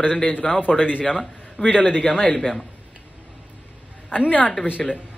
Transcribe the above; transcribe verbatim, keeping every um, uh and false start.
Present చేయించుకున్నామా, photo తీసామా, వీడియోలో దిగామా, వెళ్ళిపోయామా, అన్నీ artificial.